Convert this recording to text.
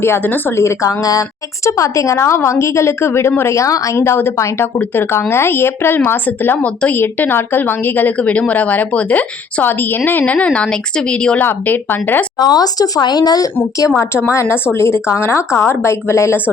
முடியாதுன்னு சொல்லியிருக்காங்க. நெக்ஸ்ட் பார்த்தீங்கன்னா வங்கிகளுக்கு விடுமுறையாக ஐந்தாவது பாயிண்டாக கொடுத்துருக்காங்க. ஏப்ரல் மாதத்தில் மொத்தம் 8 நாட்கள் வங்கிகளுக்கு விடுமுறை வரப்போகுது. ஸோ அது என்னன்னு நான் நெக்ஸ்ட் வீடியோவில் அப்டேட் பண்ணுறேன். லாஸ்ட் ஃபைனல் முக்கிய மாற்றமாக என்ன சொல்லியிருக்காங்கன்னா கார் பைக் விலையில.